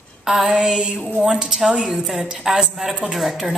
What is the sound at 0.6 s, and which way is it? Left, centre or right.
A woman's voice, centre.